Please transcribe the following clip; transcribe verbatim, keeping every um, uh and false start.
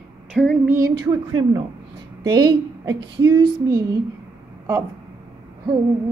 Turned me into a criminal. They accused me of